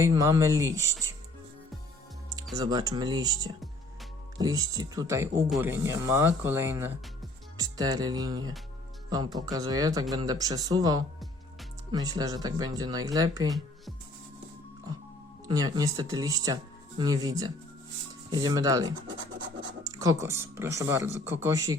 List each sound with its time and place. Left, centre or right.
0.0 s speech: centre
2.6 s speech: centre
15.4 s speech: centre